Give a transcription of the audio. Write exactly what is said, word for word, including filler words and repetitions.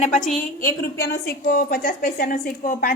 અને પછી એક રૂપિયાનો સિક્કો, પચાસ પૈસાનો સિક્કો, પાંચ.